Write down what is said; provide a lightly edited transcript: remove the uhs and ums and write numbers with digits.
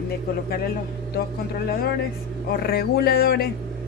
De colocarle los dos controladores o reguladores.